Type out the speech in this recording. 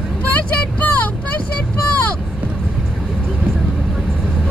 Push and pull, push and pull.